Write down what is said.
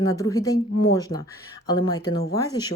На другий день можна, але майте на увазі, що